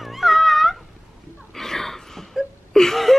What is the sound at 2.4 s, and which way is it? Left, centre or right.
Wail, centre.